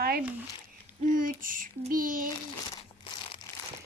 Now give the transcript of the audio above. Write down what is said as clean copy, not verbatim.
3, 1.